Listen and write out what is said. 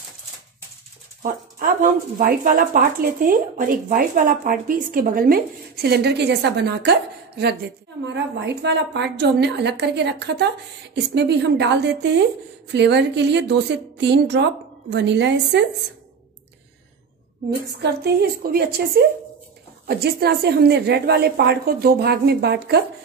और अब हम व्हाइट वाला पार्ट लेते हैं और एक व्हाइट वाला पार्ट भी इसके बगल में सिलेंडर के जैसा बनाकर रख देते हैं। हमारा व्हाइट वाला पार्ट जो हमने अलग करके रखा था, इसमें भी हम डाल देते हैं फ्लेवर के लिए 2 से 3 drop vanilla essence. Mix करते हैं इसको भी अच्छे से। और जिस तरह से हमने रेड वाले पार्ट को दो भाग में बांटकर।